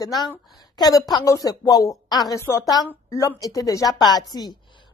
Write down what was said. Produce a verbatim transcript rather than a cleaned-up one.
Maintenant, qu'elle veut prendre c'est quoi? En ressortant, l'homme était déjà parti.